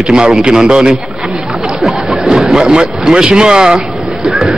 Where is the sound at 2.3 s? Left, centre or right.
Centre.